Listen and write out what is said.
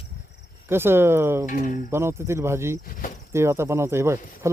कसं बनवता येतील भाजी ते आता बनवतं. हे बघ.